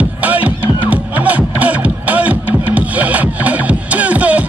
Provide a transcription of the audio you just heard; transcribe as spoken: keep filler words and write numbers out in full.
Ay, ama, ay, Jesus.